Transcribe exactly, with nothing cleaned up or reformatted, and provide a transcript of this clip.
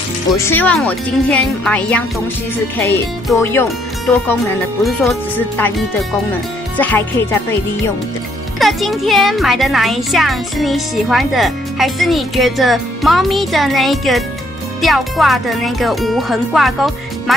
我希望我今天买一样东西是可以多用多功能的，不是说只是单一的功能，是还可以再被利用的。那今天买的哪一项是你喜欢的，还是你觉得猫咪的那一个吊挂的那个无痕挂钩蛮？